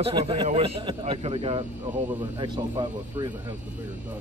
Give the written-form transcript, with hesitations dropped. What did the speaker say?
That's one thing I wish I could have got a hold of an XL503 that has the bigger duct.